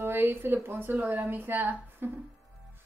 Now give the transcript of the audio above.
Soy Philip Ponce Lovera, mija.